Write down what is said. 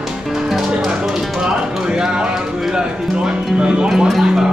Gửi lời thì nói, mà gửi thì bảo.